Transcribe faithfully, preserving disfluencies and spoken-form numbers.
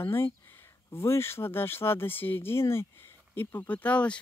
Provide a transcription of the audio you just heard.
Вышла, дошла до середины и попыталась.